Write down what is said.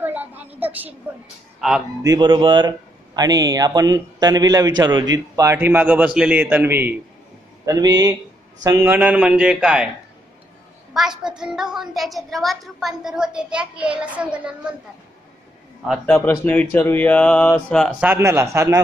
गोलार्ध आणि दक्षिण गोलार्ध. अगदी बरोबर. आणि आपण तन्वीला विचारू, जी पाठीमागं बसलेली आहे तन्वी. तन्वी, संघनन म्हणजे काय? बाष्प थंड होऊन त्याचे द्रवात रूपांतर होते, त्या क्रियेला संघनन म्हणतात. आता प्रश्न विचारूया साधनाला. साधना.